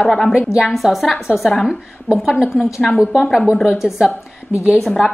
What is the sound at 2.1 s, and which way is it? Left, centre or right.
Speech, centre.